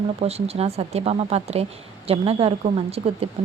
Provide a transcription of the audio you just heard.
పోషించిన సత్యభామ పాత్రే జమున గారుకు మంచి గుర్తింపుని.